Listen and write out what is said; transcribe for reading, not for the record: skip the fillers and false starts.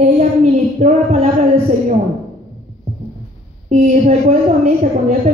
Ella ministró la palabra del Señor. Y recuerdo a mí que cuando ella